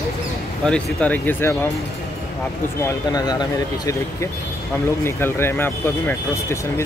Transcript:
और इसी तरीके से अब हम आप कुछ मॉल का नज़ारा मेरे पीछे देख के हम लोग निकल रहे हैं। मैं आपको अभी मेट्रो स्टेशन भी।